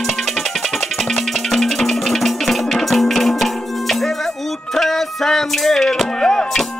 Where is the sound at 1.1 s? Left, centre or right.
Centre.